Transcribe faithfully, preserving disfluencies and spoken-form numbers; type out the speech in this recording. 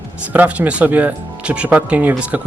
Sprawdźmy sobie, czy przypadkiem nie wyskakuje.